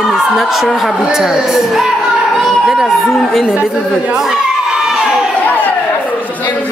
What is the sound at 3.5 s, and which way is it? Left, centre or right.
Speech, centre.